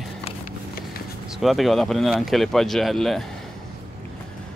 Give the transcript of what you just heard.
Scusate che vado a prendere anche le pagelle.